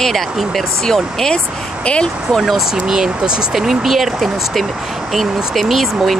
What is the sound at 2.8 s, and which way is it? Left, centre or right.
Speech, centre.